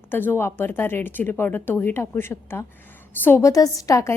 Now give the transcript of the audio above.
जो वापरता red chilli powder तोही टाकू शकता. सोबतच टाकायचं.